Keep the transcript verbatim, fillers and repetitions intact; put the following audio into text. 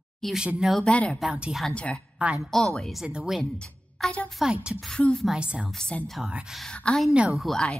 You should know better, bounty hunter. I'm always in the wind. I don't fight to prove myself, Centaur. I know who I